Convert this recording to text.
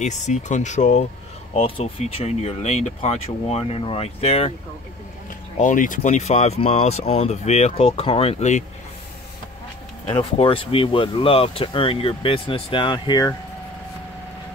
AC control, also featuring your lane departure warning right there. Only 25 miles on the vehicle currently. And of course, we would love to earn your business down here.